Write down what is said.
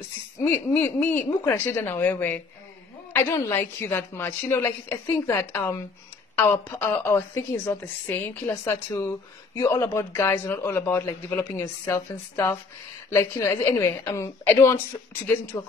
Mi kuna shida na wewe. I don't like you that much. Like I think that our thinking is not the same. Kila saa tu, you're all about guys, you're not all about like developing yourself and stuff. Like, anyway, I don't want to get into a